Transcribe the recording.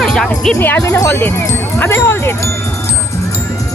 Jacket. Give me, I will hold it. I will hold it.